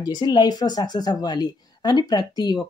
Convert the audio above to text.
చేసి లైఫ్లో సక్సెస్ అవ్వాలి అని ప్రతి ఒక్క.